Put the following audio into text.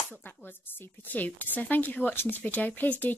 thought that was super cute. So thank you for watching this video. Please do